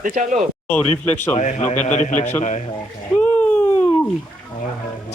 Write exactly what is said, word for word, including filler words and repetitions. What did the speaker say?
চলো। Oh, reflection. Look at the reflection.